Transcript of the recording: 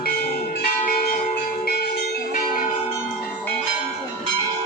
(no speech)